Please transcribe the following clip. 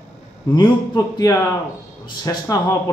নিয়োগ প্রক্রিয়া শেষ না হওয়া।